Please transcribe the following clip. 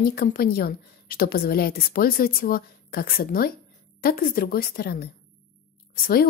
Компаньон, что позволяет использовать его как с одной, так и с другой стороны. В свою